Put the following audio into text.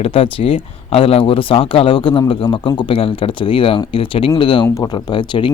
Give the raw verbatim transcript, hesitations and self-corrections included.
எடுத்தாச்சு. அதில் ஒரு சாக்கு அளவுக்கு நம்மளுக்கு மக்கும் குப்பைகள் கிடச்சிது. இதை இதை செடிங்களுக்கு போடுறப்ப செடி.